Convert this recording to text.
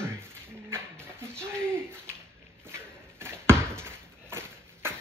Sorry.